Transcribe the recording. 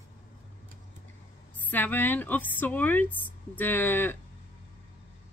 Seven of Swords, the